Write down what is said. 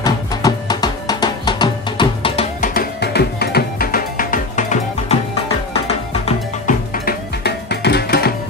(no speech)